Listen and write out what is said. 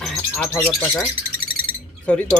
8,000 টাকা, সরি।